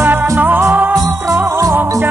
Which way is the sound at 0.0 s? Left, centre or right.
Right.